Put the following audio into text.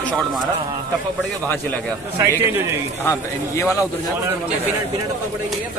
Shot मारा, टप्पा पड़ गया, बाहर चला गया। साइड चेंज हो जाएगी। हाँ, ये वाला उधर जाएगा, उधर वाला बिना टप्पा पड़ेगी।